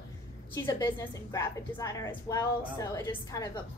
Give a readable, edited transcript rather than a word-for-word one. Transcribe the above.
She's a business and graphic designer as well, so it just kind of